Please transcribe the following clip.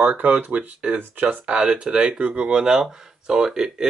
codes, which is just added today through Google Now. So it